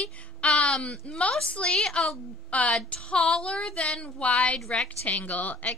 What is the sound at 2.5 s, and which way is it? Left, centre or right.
A woman's voice, left.